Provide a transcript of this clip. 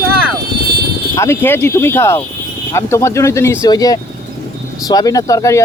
আমি খেয়েছি, তুমি খাও। আমি তোমার জন্যই তো নিয়েছি, ওই যে সয়াবিনের তরকারি।